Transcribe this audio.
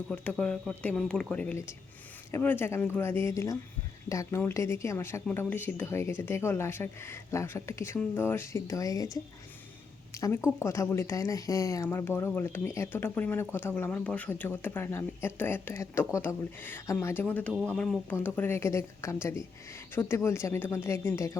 করতে করতে এমন ভুল করে ফেলেছি। এরপরে যাক, আমি ঘোড়া দিয়ে দিলাম। ঢাকনা উল্টে দেখি আমার শাক মোটামুটি সিদ্ধ হয়ে গেছে। দেখো লাউ শাকটা কি সুন্দর সিদ্ধ হয়ে গেছে। আমি খুব কথা বলি, তাই না? হ্যাঁ, আমার বড় বলে তুমি এতটা পরিমাণে কথা বলো, আমার বড় সহ্য করতে পারে না আমি এত এত এত কথা বলি। আর মাঝে মধ্যে তো ও আমার মুখ বন্ধ করে রেখে দেয় গামছা দিয়ে। সত্যি বলছি, আমি তোমাদের একদিন দেখাবো।